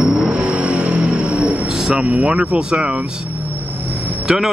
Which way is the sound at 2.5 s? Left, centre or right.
Centre.